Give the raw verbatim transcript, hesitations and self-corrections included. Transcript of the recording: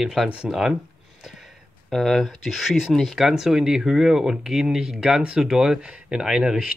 Den Pflanzen an. Äh, die schießen nicht ganz so in die Höhe und gehen nicht ganz so doll in eine Richtung.